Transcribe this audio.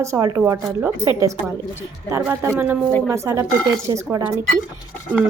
Salt వాటర్లో పెట్టేసుకోవాలి. తర్వాత మనము మసాలా ప్రిపేర్ చేసుకోవడానికి.